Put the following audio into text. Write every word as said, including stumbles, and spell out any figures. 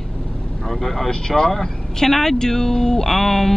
Grande iced chai? Can I do um?